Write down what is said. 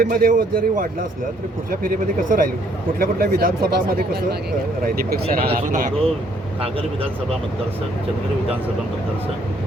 मध्ये जरी वाढलं असलं तरी पुढच्या फेरीमध्ये कसं राहील, कुठल्या कुठल्या विधानसभामध्ये कसं राहील? दीपक सर. मी मगाशी म्हणालो, कागल विधानसभा मतदारसंघ, चंदगड विधानसभा मतदारसंघ.